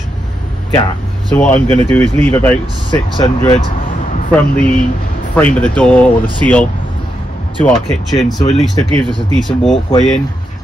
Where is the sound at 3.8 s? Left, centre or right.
Left.